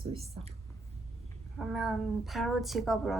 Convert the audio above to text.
수 있어. 그러면 바로 직업으로.